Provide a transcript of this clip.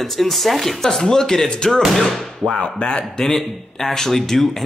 In seconds. Just look at its durability. Wow, that didn't actually do